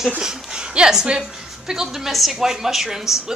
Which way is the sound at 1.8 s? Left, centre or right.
Centre.